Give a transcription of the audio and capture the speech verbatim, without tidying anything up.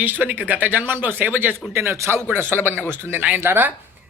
ఈశ్వరునికి గత జన్మంలో సేవ చేసుకుంటే నా చావు కూడా సులభంగా వస్తుంది నాయనలారా.